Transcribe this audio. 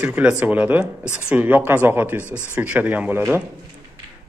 Sirkulyatsiya bo'ladi. Issiq suv yoqqan zahotingiz issiq suv tushadigan bo'ladi.